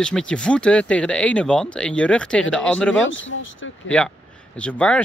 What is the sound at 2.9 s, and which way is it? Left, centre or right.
Speech, left.